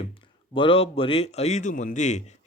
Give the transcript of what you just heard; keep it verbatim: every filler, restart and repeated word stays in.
ಬರೋಬ್ಬರಿ ಐದು ಮಂದಿ.